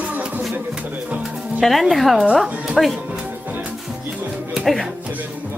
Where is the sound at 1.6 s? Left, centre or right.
Centre.